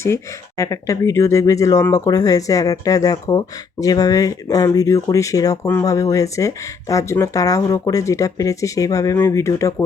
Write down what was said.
এক একটা ভিডিও দেখবে যে লম্বা করে হয়েছে, এক একটা দেখো যেভাবে ভিডিও করি সেরকমভাবে হয়েছে। তার জন্য তাড়াহুড়ো করে যেটা পেরেছি সেইভাবে আমি ভিডিওটা।